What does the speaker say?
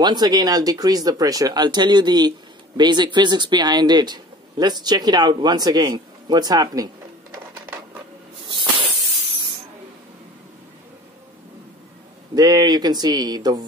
Once again, I'll decrease the pressure. I'll tell you the basic physics behind it. Let's check it out once again. What's happening? There you can see the